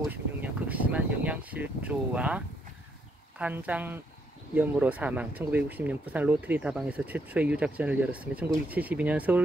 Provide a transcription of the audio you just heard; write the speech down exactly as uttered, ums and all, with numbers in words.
오십육 년 극심한 영양실조와 간장염으로 사망. 천구백육십 년 부산 로터리 다방에서 최초의 유작전을 열었으며 천구백칠십이 년 서울